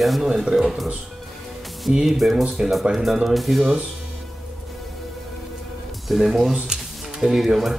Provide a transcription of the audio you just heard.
Entre otros. Y vemos que en la página 92 tenemos el idioma.